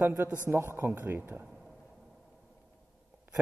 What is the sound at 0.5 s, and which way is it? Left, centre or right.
Speech, right.